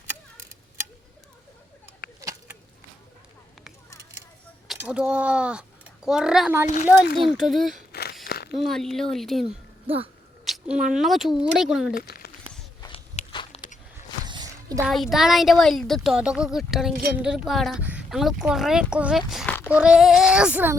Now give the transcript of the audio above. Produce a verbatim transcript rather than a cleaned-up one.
അതോ കുറേ നല്ല വലുത്, നല്ല വലുതേനു. ഇതാ മണ്ണൊക്കെ ചൂടായിക്കണ അങ്ങോട്ട്. ഇതാ ഇതാണ് അതിന്റെ വലുത് കേട്ടോ. അതൊക്കെ കിട്ടണമെങ്കിൽ എന്തൊരു പാടാ. ഞങ്ങൾ കുറേ കുറേ കുറേ ശ്രമിച്ചു.